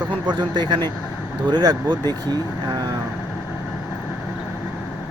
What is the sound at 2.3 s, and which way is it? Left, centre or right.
Speech, right.